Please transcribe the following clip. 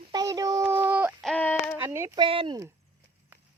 ไปดู อันนี้เป็น